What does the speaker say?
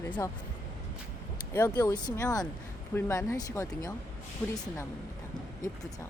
그래서 여기 오시면 볼만 하시거든요. 보리수나무입니다. 예쁘죠?